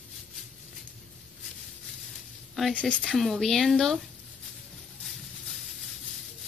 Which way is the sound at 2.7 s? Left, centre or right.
Left.